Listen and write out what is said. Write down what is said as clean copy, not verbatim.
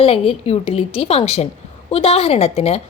അല്ലെങ്കിൽ utility function. ഉദാഹരണത്തിന്,